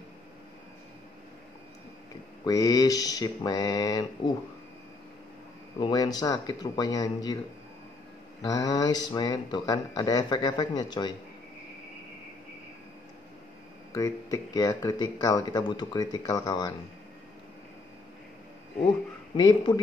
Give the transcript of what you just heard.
Wih, ship man. Lumayan sakit rupanya anjir. Nice man. Tuh kan ada efek-efeknya coy. Kritik ya, kritikal. Kita butuh kritikal kawan. Nipu.